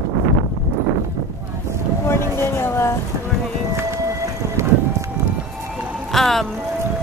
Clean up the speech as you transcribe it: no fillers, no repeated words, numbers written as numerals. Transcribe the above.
Morning, Daniela. Morning.